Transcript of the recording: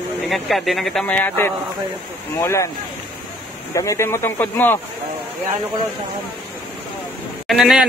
Ingat ka, di na kita mayatid. Okay lang po. Umulan. Gamitin mo tungkod mo. Iano ko lang sa akin. Ano na yan?